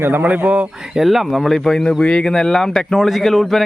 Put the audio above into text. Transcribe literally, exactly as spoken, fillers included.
നമ്മളിപ്പോൾ എല്ലാം നമ്മളിപ്പോൾ ഇന്ന് ഉപയോഗിക്കുന്ന എല്ലാം ടെക്നോളജിക്കൽ ഉൽപ്പന്നങ്ങൾ.